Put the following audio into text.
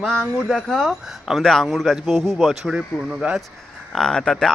মা আঙুর দেখাও, আমাদের আঙুর গাছ বহু বছরের পুরনো গাছ, তাতে।